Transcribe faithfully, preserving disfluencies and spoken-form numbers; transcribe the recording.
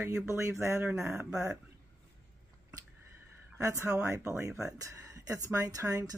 You believe that or not, but that's how I believe it. It's my time to